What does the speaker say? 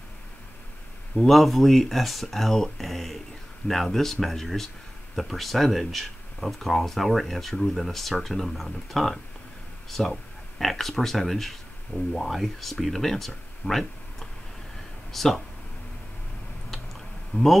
Lovely SLA. Now this measures the percentage of calls that were answered within a certain amount of time. So X percentage, Y speed of answer, right? So most